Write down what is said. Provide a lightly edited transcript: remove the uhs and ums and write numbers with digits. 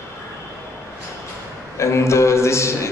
And this